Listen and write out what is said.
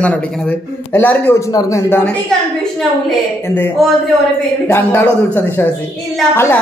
എന്നാണ് വിളിക്കണത്. എല്ലാരും ചോദിച്ചിട്ടുണ്ടായിരുന്നു എന്താണ് എന്ത് രണ്ടാളും അത് വിളിച്ച നിഷാസി. അല്ല.